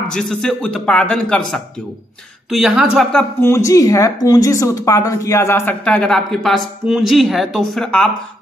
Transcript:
जिससे उत्पादन कर सकते हो। तो यहां जो आपका पूंजी है, पूंजी से उत्पादन किया जा सकता है। अगर आपके पास पूंजी है तो फिर आप